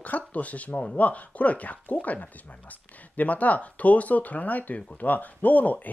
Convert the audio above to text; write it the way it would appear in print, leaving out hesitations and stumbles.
カットしてしまうのは、これは逆効果になってしまいます。で、また糖質を取らないということは脳の栄